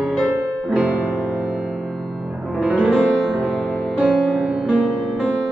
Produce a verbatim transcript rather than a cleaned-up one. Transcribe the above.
(no speech)